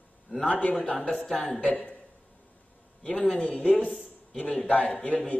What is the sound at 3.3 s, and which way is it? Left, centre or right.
A man's voice, left.